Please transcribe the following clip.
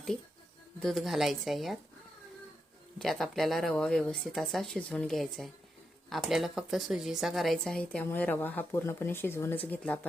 दूध घालायचं आहे यात, ज्यात आपल्याला रवा व्यवस्थित असा शिजवून घ्यायचा आहे. आपल्याला फक्त सुजीचा करायचा आहे, त्यामुळे रवा हा पूर्णपणे शिजवूनच घेतला.